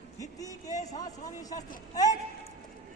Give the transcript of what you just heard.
स्थिति के साथ स्वामी शस्त्र एक।